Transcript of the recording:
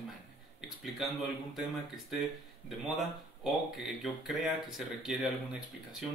Explicando algún tema que esté de moda o que yo crea que se requiere alguna explicación.